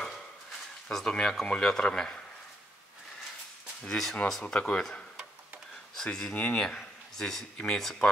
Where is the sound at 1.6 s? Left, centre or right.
Centre.